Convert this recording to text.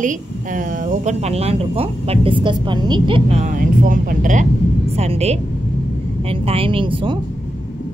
Open பண்ணலான் இருக்கோம். But discuss பண்ணிவிட்டு நான் இன்ஃபார்ம் பண்ணுறேன் சண்டே அண்ட் டைமிங்ஸும்.